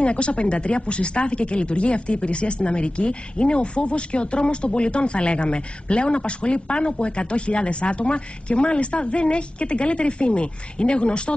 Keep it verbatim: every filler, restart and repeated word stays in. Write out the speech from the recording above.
εννιακόσια πενήντα τρία που συστάθηκε και λειτουργεί αυτή η υπηρεσία στην Αμερική, είναι ο φόβος και ο τρόμος των πολιτών, θα λέγαμε. Πλέον απασχολεί πάνω από εκατό χιλιάδες άτομα και μάλιστα δεν έχει και την καλύτερη φήμη. Είναι γνωστό.